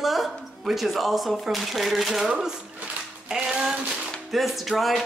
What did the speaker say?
Which is also from Trader Joe's, and this dried